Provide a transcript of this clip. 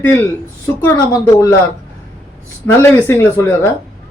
சுக்கிரன் அமர்ந்து உள்ளார். நல்ல விஷயங்களை சொல்லிடுறேன்.